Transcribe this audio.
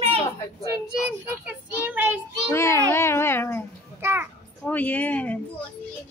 Jin, Jin, there's a stingray, stingray. Where, where, where, where? That. Oh, yes.